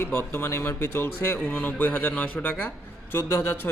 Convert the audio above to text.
বর্তমান এমআরপি চলছে 89,900 টাকা, 14,600।